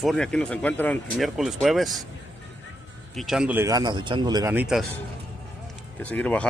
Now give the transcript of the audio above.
California, aquí nos encuentran miércoles, jueves. Aquí echándole ganas, echándole ganitas. Hay que seguir bajando.